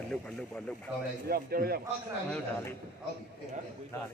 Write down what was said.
လုတ်ပါလုတ်ပါလုတ်ပါ။ တော်လိုက် ရရရ ခဏလေး ဟုတ်ပြီ။ လာ။